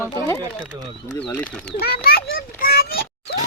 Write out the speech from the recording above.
তুমি ভালোই।